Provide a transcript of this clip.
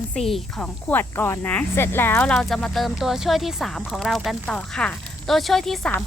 4ของขวดก่อนนะ เสร็จแล้วเราจะมาเติมตัวช่วยที่ 3 ของเรากันต่อค่ะ ตัวช่วยที่ 3